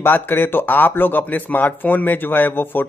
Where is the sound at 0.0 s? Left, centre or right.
Left.